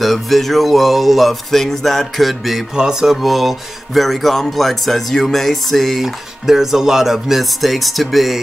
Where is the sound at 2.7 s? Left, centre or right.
Centre.